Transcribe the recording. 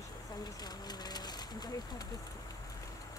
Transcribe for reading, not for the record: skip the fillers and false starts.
So I'm just not hungry since I have this.